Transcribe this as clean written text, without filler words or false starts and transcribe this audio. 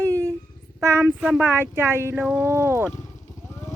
ตามสบายใจโลด